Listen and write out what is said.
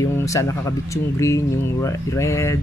Yung saan nakakabit yung green, yung red.